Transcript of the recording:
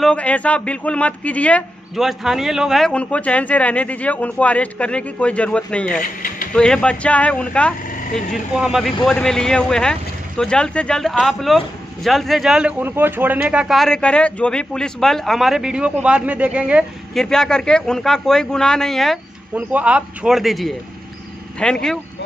लोग ऐसा बिल्कुल मत कीजिए, जो स्थानीय लोग हैं उनको चैन से रहने दीजिए, उनको अरेस्ट करने की कोई ज़रूरत नहीं है। तो ये बच्चा है उनका, जिनको हम अभी गोद में लिए हुए हैं। तो जल्द से जल्द आप लोग जल्द से जल्द उनको छोड़ने का कार्य करें। जो भी पुलिस बल हमारे वीडियो को बाद में देखेंगे, कृपया करके उनका कोई गुनाह नहीं है, उनको आप छोड़ दीजिए। Thank you.